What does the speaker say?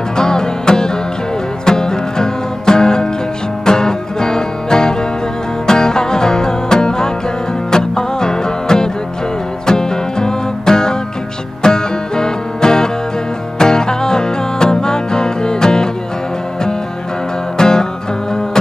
All the other kids with their pumped up kicks, you better run, better run, outrun my gun. All the other kids with their pumped up kicks, you better run, better run, outrun my bullet, yeah.